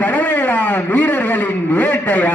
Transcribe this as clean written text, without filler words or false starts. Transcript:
களமெல்லாம் வீரர்களின் வேட்டையா.